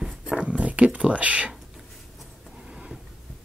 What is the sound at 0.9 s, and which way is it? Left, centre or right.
Speech, right.